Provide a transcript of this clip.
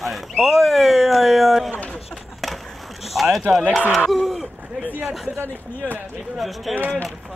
Oi, oi, oi. Alter, Lexi. Lexi hat zitternde Knie.